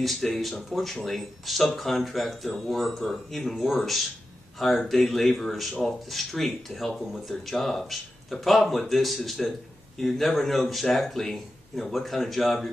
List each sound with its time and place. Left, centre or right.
0.0 s speech: centre